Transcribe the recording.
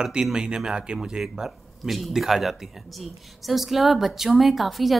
हर 3 महीने में आके मुझे एक बार दिखा जाती हैं। जी सर, उसके अलावा बच्चों में काफ़ी ज़्यादा।